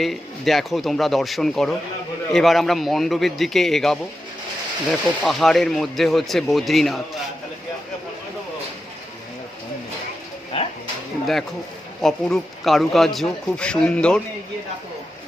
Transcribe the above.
দেখো, তোমরা দর্শন করো। এবার আমরা মণ্ডপের দিকে এগাবো। দেখো পাহাড়ের মধ্যে হচ্ছে বদ্রীনাথ। দেখো অপরূপ কারুকার্য, খুব সুন্দর।